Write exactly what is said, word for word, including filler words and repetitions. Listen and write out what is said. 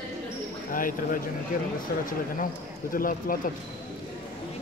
Ai, trebuia genunchier în restaurațiile, că nu? Uite la, la tot.